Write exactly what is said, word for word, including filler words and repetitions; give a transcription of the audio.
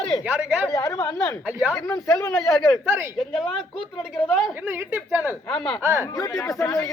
யாருங்க? நம்முடைய அருமை அண்ணன் ஐயா. இன்னும் செல்வன் ஐயார்கள். சரி. எங்கெல்லாம் கூத்து நடக்கிறதோ இன்னும் யூடியூப் சேனல். ஆமா, ஆ. YouTube channel.